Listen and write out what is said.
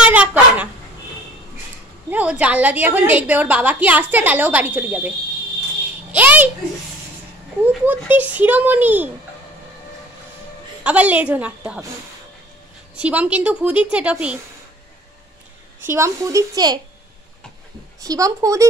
রাগ করে না। না, ও জানলা দিয়ে এখন দেখবে ওর বাবা কি আসছে, তাহলে ও বাড়ি চলে যাবে। এই কুবুদ্ধি শিরোমণি, আবার লেজও নাড়তে হবে। শিবম কিন্তু ফু দিচ্ছে, টফি। শিবম ফু দিচ্ছে, শিবম ফু।